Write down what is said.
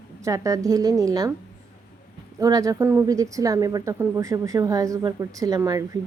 চাটা ঢেলে নিলাম। ওরা যখন মুভি দেখছিল আমি আবার তখন বসে বসে ভয়েস ওভার করছিলাম আর।